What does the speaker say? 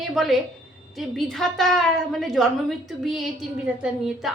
বলে যে বিধাতা মানে জন্ম মৃত্যু বিয়ে এই তিন বিধাতা নিয়ে। তা।